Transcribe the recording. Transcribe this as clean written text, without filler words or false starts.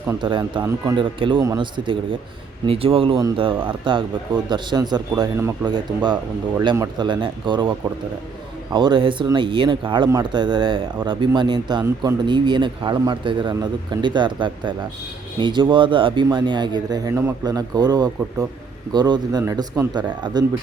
ಅಂತ ಅಂದ್ಕೊಂಡಿರೋ ಕೆಲವು ಮನಸ್ಥಿತಿಗಳಿಗೆ ನಿಜವಾಗ್ಲೂ ಒಂದು ಅರ್ಥ ಆಗಬೇಕು. ದರ್ಶನ್ ಸರ್ ಕೂಡ ಹೆಣ್ಮಕ್ಳಿಗೆ ತುಂಬ ಒಂದು ಒಳ್ಳೆ ಮಟ್ಟದಲ್ಲೇ ಗೌರವ ಕೊಡ್ತಾರೆ. ಅವರ ಹೆಸರನ್ನ ಏನಕ್ಕೆ ಹಾಳು ಮಾಡ್ತಾಯಿದ್ದಾರೆ, ಅವರ ಅಭಿಮಾನಿ ಅಂತ ಅಂದ್ಕೊಂಡು ನೀವು ಏನಕ್ಕೆ ಹಾಳು ಮಾಡ್ತಾಯಿದ್ದೀರ ಅನ್ನೋದು ಖಂಡಿತ ಅರ್ಥ ಆಗ್ತಾಯಿಲ್ಲ. ನಿಜವಾದ ಅಭಿಮಾನಿ ಆಗಿದ್ದರೆ ಹೆಣ್ಣು ಮಕ್ಕಳನ್ನ ಗೌರವ ಕೊಟ್ಟು ಗೌರವದಿಂದ ನಡೆಸ್ಕೊತಾರೆ. ಅದನ್ನು ಬಿಟ್ಟು.